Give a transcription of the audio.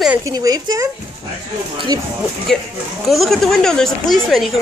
Can you wave to him? Can you go look at the window? There's a policeman. You can.